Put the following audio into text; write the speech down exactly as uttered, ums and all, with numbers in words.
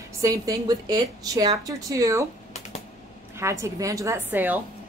Same thing with It Chapter two. Had to take advantage of that sale.